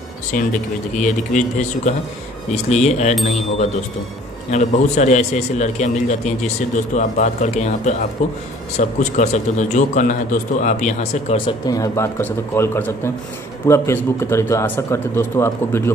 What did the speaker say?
Send request, देखिए ये request भेज चुका है, इसलिए ये ऐड नहीं होगा दोस्तों। यहाँ पे बहुत सारे ऐसे ऐसे लड़कियाँ मिल जाती हैं जिससे दोस्तों आप बात करके यहाँ पे आपको सब कुछ कर सकते हो। तो जो करना है दोस्तों आप यहाँ से कर सकते हैं, यहाँ बात कर सकते हैं, कॉल कर सकते हैं, पूरा फेसबुक के तरीके। तो आशा करते हैं दोस्तों आपको वीडियो।